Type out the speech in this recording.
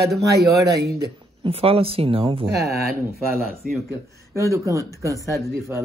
Maior ainda. Não fala assim não, vô. Ah, não fala assim, eu ando cansado de falar.